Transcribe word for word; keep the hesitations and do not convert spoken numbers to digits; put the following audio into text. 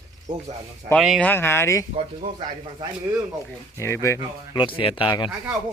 โคกสะอาดฝั่งซ้าย ปอนเองทางหาดิ ก่อนถึงโคกสะอาดอยู่ฝั่งซ้ายมือมันบอกผม นี่ไปเบิ้งรถเสียตาก่อน ทางเข้าโคก